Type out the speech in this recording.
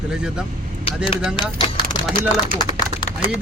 తెలియజేద్దాం. అదేవిధంగా మహిళలకు 5